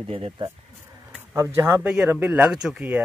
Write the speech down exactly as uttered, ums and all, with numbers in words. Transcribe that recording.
दे देता है। अब जहाँ पे ये रंबी लग चुकी है।